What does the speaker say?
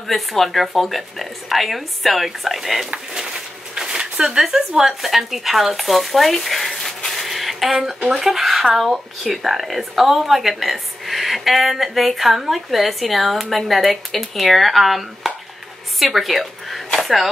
This wonderful goodness. I am so excited. So this is what the empty palettes look like. And look at how cute that is. Oh my goodness. And they come like this, you know, magnetic in here. Super cute. So